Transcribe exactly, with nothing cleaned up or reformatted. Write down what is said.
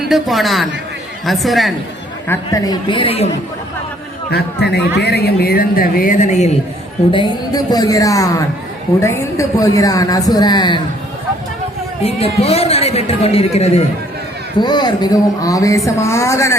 போனான் அசுரன். அத்தனை பேரையும் அத்தனை பேரையும் இழந்த வேதனையில் உடைந்து போகிறான், உடைந்து போகிறான் அசுரன். இங்கு போர் நடைபெற்றுக் கொண்டிருக்கிறது. போர் மிகவும் ஆவேசமாக.